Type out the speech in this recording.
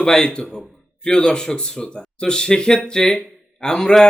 বাস্তবায়িত হোক। প্রিয় দর্শক শ্রোতা, তো সেক্ষেত্রে আমরা